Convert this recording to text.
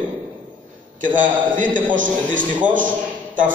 Και θα δείτε πως δυστυχώς τα